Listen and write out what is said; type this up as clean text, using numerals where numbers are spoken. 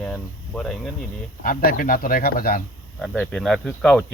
ม่นบ่ได้เงินอีหลี อัดได้เป็นอัดตัวใดครับอาจารย์ อันได้เป็นอันคือ